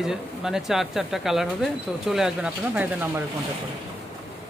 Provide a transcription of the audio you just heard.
মানে চারটা কালার হবে। তো চলে আসবেন আপনারা ভাইদের নাম্বারে কন্ট্যাক্ট করে।